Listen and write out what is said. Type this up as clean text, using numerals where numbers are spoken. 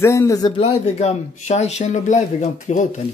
זה אין לזה בלאי וגם שיש אין לו בלאי וגם קירות. אני.